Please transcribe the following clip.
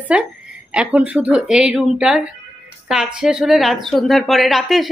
এখন শুধু এই রুমটার কাজ শেষ হলে রাত সন্ধ্যার পরে রাতে এসে।